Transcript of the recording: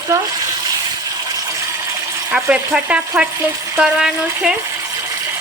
આપણે ફટાફટ મિક્સ કરવાનું છે.